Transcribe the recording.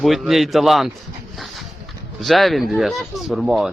Майбутній талант. Вже він є сформований.